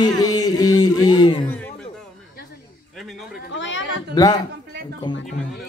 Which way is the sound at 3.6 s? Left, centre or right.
Left.